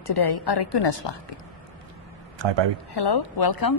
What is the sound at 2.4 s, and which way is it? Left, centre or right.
Speech, right.